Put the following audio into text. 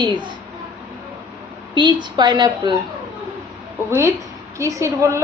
Peach pineapple with কি seed বললো?